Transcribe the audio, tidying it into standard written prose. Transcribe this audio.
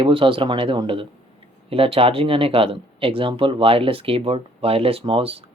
Cables అవసరం అనేది ఉండదు. ఇలా ఛార్జింగ్ అనే కాదు, example wireless keyboard, wireless mouse.